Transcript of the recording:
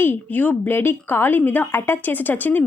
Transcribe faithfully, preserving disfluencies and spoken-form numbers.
You bloody కాలి మీద attack చేసి చచ్చింది.